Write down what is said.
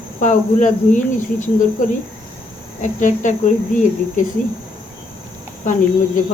পাওগুলা ধুয়ে নিছি সুন্দর করে, একটা একটা করে দিয়ে দিতেছি পানির মধ্যে।